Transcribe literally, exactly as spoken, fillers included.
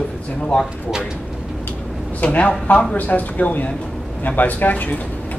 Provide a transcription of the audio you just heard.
If it's interlocutory. So now Congress has to go in and by statute